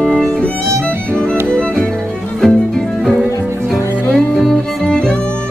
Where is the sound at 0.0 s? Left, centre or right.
Centre.